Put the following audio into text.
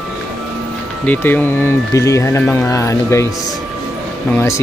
Dito yung bilihan ng mga ano guys, mga.